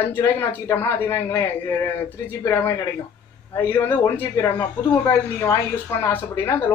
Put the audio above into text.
5 ரூபாய்க்கு நான் வச்சுக்கிட்டோம்னா அதிகமாக 3 GB ரேமே கிடைக்கும். இது வந்து 1 GB RAM தான். புது மொபைல் நீங்கள் வாங்கி யூஸ் பண்ண ஆசைப்பட்டீங்கன்னா அந்த.